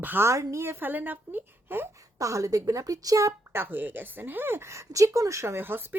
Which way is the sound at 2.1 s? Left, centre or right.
Right.